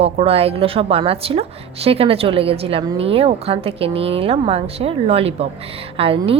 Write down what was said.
পকোড়া এগুলো সব বানাচ্ছিল, সেখানে চলে গেছিলাম। নিয়ে ওখান থেকে নিয়ে নিলাম মাংসের ললিপপ। আর নিয়ে।